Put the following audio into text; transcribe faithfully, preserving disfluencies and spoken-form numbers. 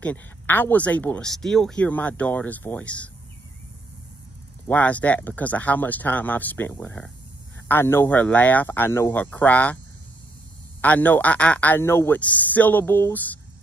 I was able to still hear my daughter's voice. Why is that? Because of how much time I've spent with her. I know her laugh. I know her cry. I know, I, I, I know what syllables.